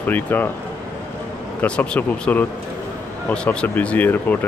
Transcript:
Africa का सबसे खूबसूरत और सबसे बिज़ी एयरपोर्ट है।